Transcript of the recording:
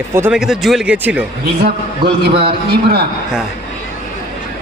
প্রথমে কিন্তু জুয়েল গেছিল। Reserve goalkeeper Imran. হ্যাঁ।